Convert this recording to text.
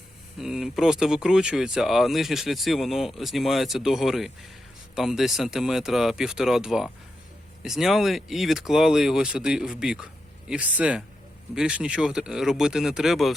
Просто викручується, а нижні шліци, воно знімається догори. Там десь сантиметра півтора-два. Зняли і відклали його сюди в бік. І все. Більш нічого робити не треба.